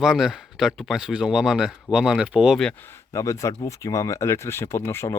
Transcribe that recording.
Tak tu Państwo widzą, łamane w połowie. Nawet zagłówki mamy elektrycznie podnoszono.